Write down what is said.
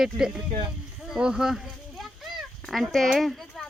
చెట్టు. ఓహో, అంటే.